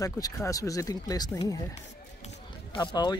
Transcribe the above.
कुछ खास visiting place नहीं है। आप आओ।